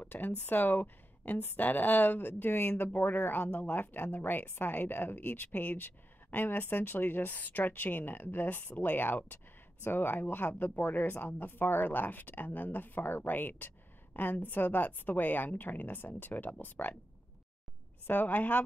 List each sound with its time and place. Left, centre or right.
0.0 s speech: left
18.0 s speech: left